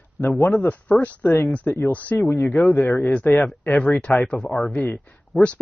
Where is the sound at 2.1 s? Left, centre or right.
Left.